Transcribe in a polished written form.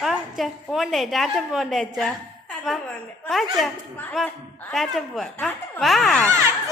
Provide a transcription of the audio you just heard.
വാ അച്ഛാ, പോണ്ടേ? ടാറ്റ പോണ്ടേ അച്ഛാ? വാ വാ അച്ഛാ, വാ, ടാറ്റ പോവാ, വാ വാ.